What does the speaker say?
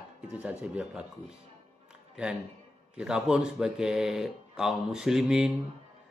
Itu saja sudah bagus. Dan kita pun sebagai kaum muslimin